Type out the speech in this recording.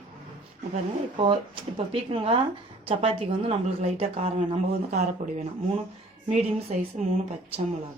பாருங்க, இப்போ பீக்கங்காய் சப்பாத்திக்கு வந்து நம்மளுக்கு லைட்டாக காரம் வேணும். நம்ம வந்து காரப்பொடி வேணாம். 3 மீடியம் சைஸு 3 பச்சை மிளகா.